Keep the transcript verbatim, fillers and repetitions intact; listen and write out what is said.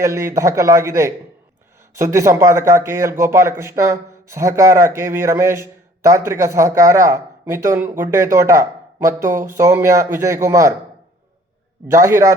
ಯಲ್ಲಿ ದಾಖಲಾಗಿದೆ. ಸುದ್ದಿ ಸಂಪಾದಕ ಕೆಎಲ್ ಗೋಪಾಲಕೃಷ್ಣ, ಸಹಕಾರ ಕೆವಿ ರಮೇಶ್, ತಾಂತ್ರಿಕ ಸಹಕಾರ ಮಿಥುನ್ ಗುಡ್ಡೇತೋಟ ಮತ್ತು ಸೌಮ್ಯ ವಿಜಯಕುಮಾರ್. ಜಾಹೀರಾತು.